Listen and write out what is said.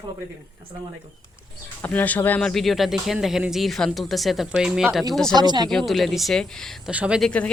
Follow করে দিবেন। আসসালামু আলাইকুম। আপনারা সবাই আমার ভিডিওটা দেখেন। দেখেন যে ইরফান তুলতেছে, তারপরে এই মেয়েটা তুলতেছে, রফিকেও তুলে দিছে। তো সবাই দেখতে থাকে।